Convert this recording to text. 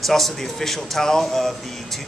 It's also the official towel of the